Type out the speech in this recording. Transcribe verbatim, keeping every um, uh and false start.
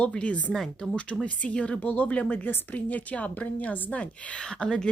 Знань, тому що ми всі є риболовлями для сприйняття, брання знань. Але для